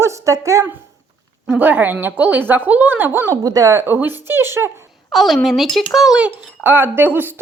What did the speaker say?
Ось таке варення. Коли захолоне, воно буде густіше, але ми не чекали, а дегустуємо.